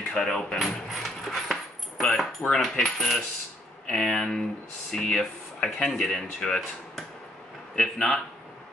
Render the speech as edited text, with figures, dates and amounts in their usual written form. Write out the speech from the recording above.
Cut open. But we're gonna pick this and see if I can get into it. If not,